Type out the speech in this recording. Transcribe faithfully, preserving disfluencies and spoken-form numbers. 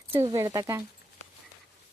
చూపెడతా కానీ.